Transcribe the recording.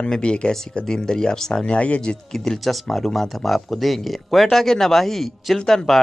में भी एक ऐसी कदीम दरियाफ्त सामने आई है जिसकी दिलचस्प मालूमात हम आपको देंगे। क्वेटा के नवाही चिल्तन